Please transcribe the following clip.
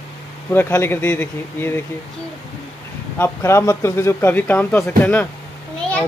पूरा खाली कर दिए। देखिए ये देखिए, आप ख़राब मत करो, जो कभी काम तो आ सकता है ना। नहीं।